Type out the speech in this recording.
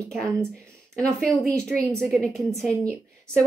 Weekend. And I feel these dreams are going to continue. So